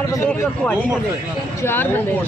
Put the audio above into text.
بندے، اک کہاڑی بندے۔ چار بندے۔